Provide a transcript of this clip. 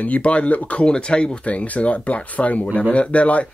You buy the little corner table things, they're like black foam or whatever. They're like